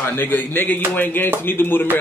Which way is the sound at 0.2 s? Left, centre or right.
Left.